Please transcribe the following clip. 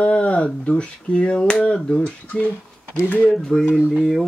Ладушки, ладушки, где были?